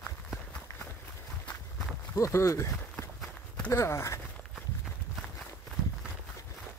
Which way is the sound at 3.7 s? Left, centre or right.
Left.